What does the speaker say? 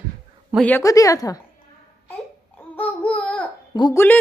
भैया को दिया था, गुगुली।